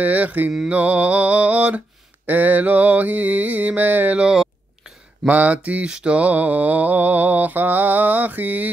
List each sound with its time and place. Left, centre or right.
0.0 s mantra: right
4.2 s speech: centre
5.3 s mantra: right